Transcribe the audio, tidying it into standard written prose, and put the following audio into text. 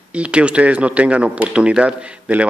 Y que ustedes no tengan oportunidad de levantar.